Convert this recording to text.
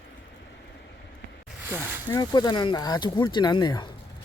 자, 생각보다는 아주 굵진 않네요.